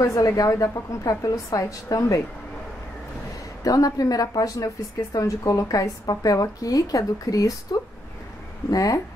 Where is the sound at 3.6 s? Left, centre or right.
Left.